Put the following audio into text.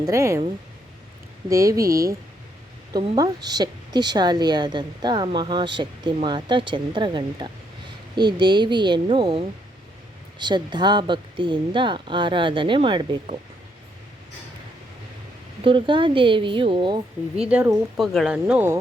ಅಂದರೆ ದೇವಿ ತುಂಬ ಶಕ್ತಿಶಾಲಿಯಾದಂಥ ಮಹಾಶಕ್ತಿ ಮಾತಾ ಚಂದ್ರಘಂಟ. ಈ ದೇವಿಯನ್ನು ಶ್ರದ್ಧಾಭಕ್ತಿಯಿಂದ ಆರಾಧನೆ ಮಾಡಬೇಕು. ದುರ್ಗಾದೇವಿಯು ವಿವಿಧ ರೂಪಗಳನ್ನು.